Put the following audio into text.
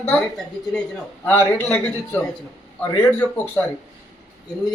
Rate తగ్గించినే ఇచ్చినావు. ఆ రేట్లు తగ్గించి ఇచ్చాం. ఆ రేటు చెప్పు ఒకసారి. 8.